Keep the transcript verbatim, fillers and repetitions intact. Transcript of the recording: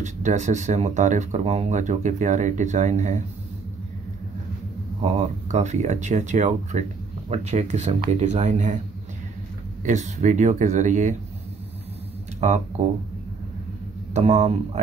Dresses से मुतारिफ़ करवाऊंगा जो कि प्यारे डिज़ाइन हैं और काफ़ी अच्छे अच्छे आउटफिट, अच्छे किस्म के डिज़ाइन हैं। इस वीडियो के ज़रिए आपको तमाम।